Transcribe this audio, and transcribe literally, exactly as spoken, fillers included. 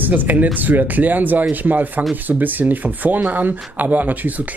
Das Ende zu erklären, sage ich mal, fange ich so ein bisschen nicht von vorne an, aber natürlich so.